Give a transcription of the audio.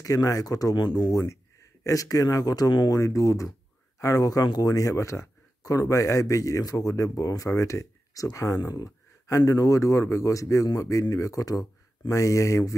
Que na e koto mon ɗum woni? Est ce que na koto mon woni Duudu? Hara ko kanko woni heɓata. Kono ɓay aybeeji ɗin fof ko debbo on fawete. Subhanallah. Hannde no woodi worɓe goo, si ɓeyngu maɓɓe inni ɓe koto, ma en yahen.